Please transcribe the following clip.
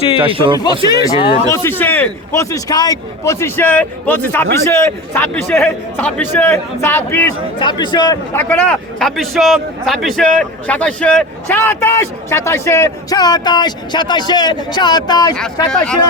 400 500 টাকা কেজি যেতেছে। 25-এ 25 খাই, 25-এ 25, 26-এ 26-এ 26-এ 26, 26-এ রাখো না, 2600, 26-এ 27-এ 27, 27-এ 27, 27-এ 27, 27-এ।